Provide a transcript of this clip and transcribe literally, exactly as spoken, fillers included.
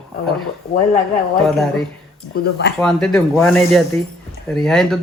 ઓય લાગે. તો દારી. કૂદો મારે. શાંતિથી ઊંઘવા નહીં દેતી રિહાઈ તો.